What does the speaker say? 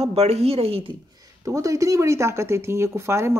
बढ़ ही रही थी। तो वो तो इतनी बड़ी ताकतें थी, ये कुफ़ार।